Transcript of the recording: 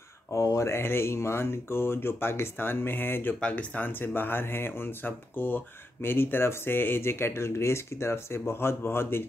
और अहले ईमान को जो पाकिस्तान में हैं, जो पाकिस्तान से बाहर हैं, उन सब को मेरी तरफ से, AJ cattle graze की तरफ से बहुत बहुत दिल।